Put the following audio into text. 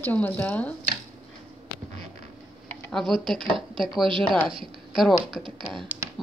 Тёма, да? А вот такой жирафик, коровка такая.